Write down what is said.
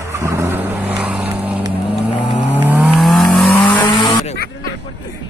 Creo.